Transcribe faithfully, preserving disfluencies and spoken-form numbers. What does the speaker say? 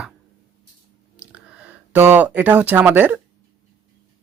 তো এটা হচ্ছে আমাদের।